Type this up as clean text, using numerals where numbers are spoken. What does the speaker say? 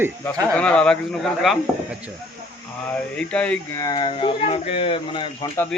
দাসপুর থানা রাধাকৃষ্ণপুর গ্রাম। আচ্ছা। আর এইটাই আপনাকে মানে ঘন্টা দুই।